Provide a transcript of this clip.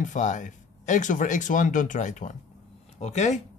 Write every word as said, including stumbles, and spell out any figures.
five. X over x one, don't write one. Okay.